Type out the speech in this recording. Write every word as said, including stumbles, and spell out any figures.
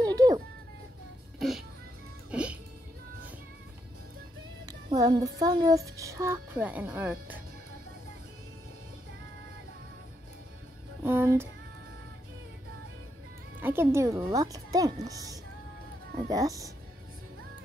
You do? Well, I'm the founder of Chakra and Art. And I can do lots of things, I guess.